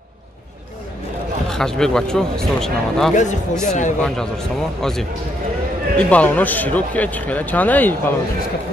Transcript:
Хэтчбек бачо, солаш 97, 35 000 сомон. Ози. Ин балоно широкия чӣ хеле? Чанда ин балон?